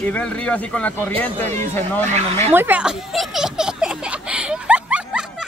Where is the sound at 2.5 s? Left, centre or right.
Centre.